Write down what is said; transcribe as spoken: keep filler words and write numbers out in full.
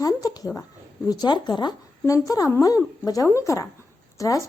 शांत ठेवा. विचार करा, नंतर अंमलबजावणी करा. त्रास.